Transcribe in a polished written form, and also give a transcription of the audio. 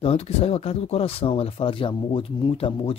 Tanto que saiu a Carta do Coração, ela fala de amor, de muito amor, de